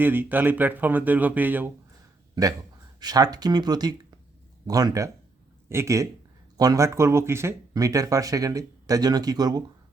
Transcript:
দিই, তাহলে এই প্ল্যাটফর্মের দৈর্ঘ্য পেয়ে যাব। দেখো, 60 কিমি প্রতি ঘন্টা, একে কনভার্ট করব কিসে? মিটার পার সেকেন্ডে। তার জন্য কি করব?